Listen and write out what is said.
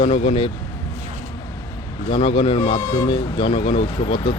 জনগণের মাধ্যমে জনগণের ঐক্যবদ্ধ।